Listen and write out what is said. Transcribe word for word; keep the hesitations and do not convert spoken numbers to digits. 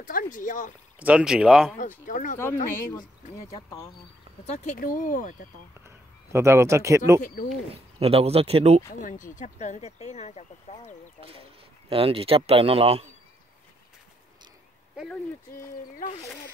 Tao chỉ lo. Tao tao có khét đu. Người ta có khét đu. Anh chỉ chấp lời nó lo.